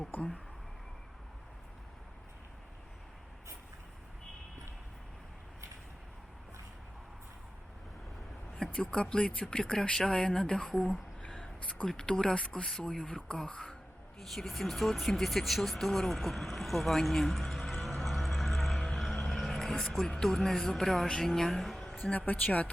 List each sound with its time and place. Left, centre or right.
0.1 s a sound: left
8.5 s speech: centre
10.1 s speech: left
12.6 s speech: centre
14.2 s speech: centre
17.7 s music: centre
18.9 s a woman's voice: centre
22.3 s speech: left